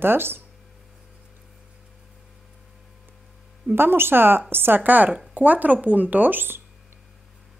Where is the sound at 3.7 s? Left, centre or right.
Right.